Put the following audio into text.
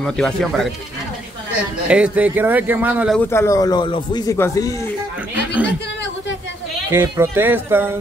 Motivación para que... Quiero ver qué mano le gusta lo físico así. A mí no es que no me gusta que protestan.